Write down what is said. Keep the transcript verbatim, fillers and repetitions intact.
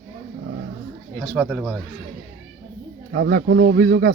হাসপাতালে মারা গেছে। আপনার কোনো অভিযোগ আছে?